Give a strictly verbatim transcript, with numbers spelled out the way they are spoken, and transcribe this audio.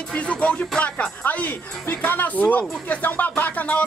Fiz o gol de placa. Aí, fica na sua porque cê é um babaca na hora.